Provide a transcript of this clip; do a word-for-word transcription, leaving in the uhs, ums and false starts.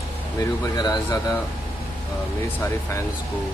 मेरे ऊपर का राज दादा, मेरे सारे फैंस को।